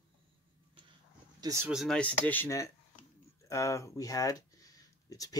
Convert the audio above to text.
This was a nice addition that we had. It's